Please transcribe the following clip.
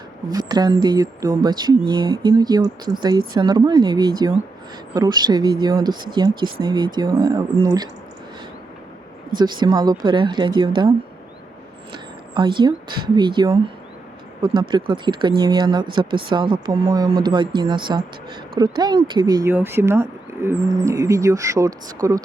В тренди Ютуба чи ні. Іноді, от, здається, нормальне відео, хороше відео, досить якісне відео, нуль. Зовсім мало переглядів, да? А є от відео, от, наприклад, кілька днів я записала, по-моєму, 2 дні назад. Коротеньке відео, 17, відео shorts.